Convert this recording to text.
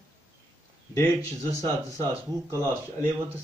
ڈیٹ چھِ 2/7/2020، کلاس چھُ 11th۔